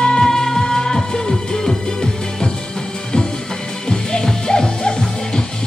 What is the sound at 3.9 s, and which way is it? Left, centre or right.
Music, left.